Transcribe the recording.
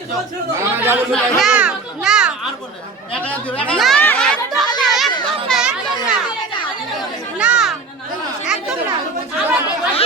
না না না, একদম না, একদম না, একদম না, না, একদম না।